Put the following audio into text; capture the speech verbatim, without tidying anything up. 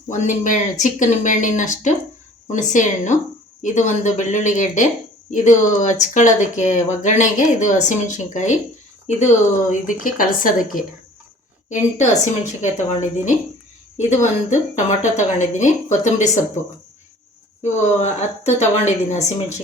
ಒಂದು ನಿಂಬೆಹಣ್ಣು, ಚಿಕ್ಕ ನಿಂಬೆಹಣ್ಣಿನಷ್ಟು ಹುಣಸೆಹಣ್ಣು, ಇದು ಒಂದು ಬೆಳ್ಳುಳ್ಳಿ ಗೆಡ್ಡೆ, ಇದು ಹಚ್ಕೊಳ್ಳೋದಕ್ಕೆ ಒಗ್ಗರಣೆಗೆ, ಇದು ಹಸಿಮೆಣ್ಸಿನ್ಕಾಯಿ, ಇದು ಇದಕ್ಕೆ ಕಲಸೋದಕ್ಕೆ ಎಂಟು ಹಸಿಮೆಣ್ಸಿನ್ಕಾಯಿ ತೊಗೊಂಡಿದ್ದೀನಿ. ಇದು ಒಂದು ಟೊಮೊಟೊ ತೊಗೊಂಡಿದ್ದೀನಿ, ಕೊತ್ತಂಬರಿ ಸೊಪ್ಪು ಇವು ಹತ್ತು ತೊಗೊಂಡಿದ್ದೀನಿ ಹಸಿಮೆಣ್ಸಿನ್ಕಾಯಿ.